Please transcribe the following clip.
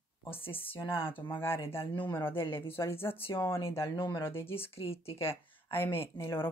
Ossessionato magari dal numero delle visualizzazioni, dal numero degli iscritti che, ahimè, nei loro